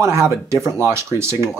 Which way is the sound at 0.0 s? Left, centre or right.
Right.